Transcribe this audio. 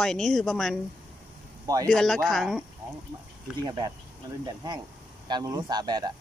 อยนี่คือประมาณ บ่อย เดือนละครั้ง อ๋อจริงๆอะแบตมันเป็นแบตแห้ง การบำรุงรักษาแบตอะ